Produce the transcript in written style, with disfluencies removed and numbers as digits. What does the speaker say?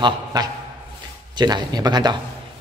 好，来进来，你有没有看到？